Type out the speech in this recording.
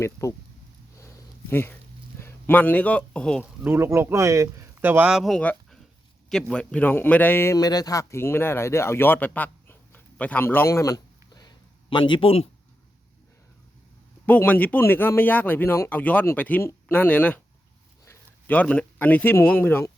ม็ดปลูก นี่ มันนี่ก็โอ้โหดูลกๆหน่อย แต่ว่าผมก็ เก็บไว้พี่น้องไม่ได้ทากทิ้งไม่ได้อะไรเดี๋ยวเอายอดไปปัก ไปทำร่องให้มัน มันญี่ปุ่น ปลูกมันญี่ปุ่นนี่ก็ไม่ยากเลยพี่น้องเอายอดมันไปทิ้มนั่นเนี่ยนะ ยอดมันอันนี้ที่ม่วงพี่น้อง